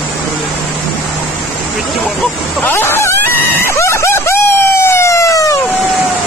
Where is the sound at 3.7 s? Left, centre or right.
Left.